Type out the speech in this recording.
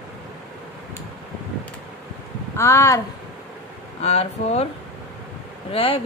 R, R for rabbit.